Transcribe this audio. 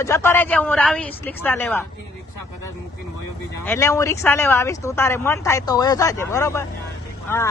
જતો રહેજે, હું આવીશ રિક્ષા લેવા. રિક્ષા કદાચ મૂકીને વયો બી જાઉં. એટલે હું રિક્ષા લેવા આવીશ, તું તારે મન થાય તો વયો જાજે, બરોબર? હા.